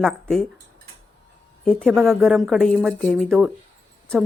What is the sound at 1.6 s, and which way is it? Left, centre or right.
Speech, centre.